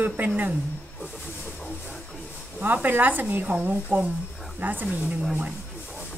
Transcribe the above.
เป็น1เพราะเป็นรัศมีของวงกลมรัศมี1หน่วย